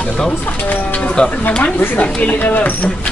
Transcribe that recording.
Готов? Старт. Нормальный или LL?